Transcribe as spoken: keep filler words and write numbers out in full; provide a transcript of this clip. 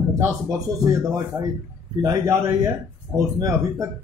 पचास वर्षों से ये दवा खाई खिलाई जा रही है और उसमें अभी तक।